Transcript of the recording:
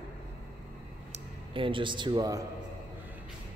And just to